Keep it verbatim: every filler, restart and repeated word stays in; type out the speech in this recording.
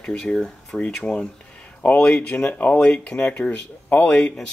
Here for each one. All eight, all eight connectors, all eight.